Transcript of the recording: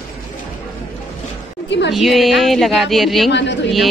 ये लगा दिए रिंग, ये।